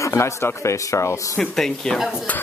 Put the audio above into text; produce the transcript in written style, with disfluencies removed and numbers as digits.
A nice duck face, Charles. Thank you.